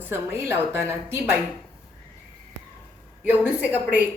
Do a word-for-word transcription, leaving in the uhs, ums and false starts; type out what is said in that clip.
समई लावताना ती बाई एवढीसे कपडे.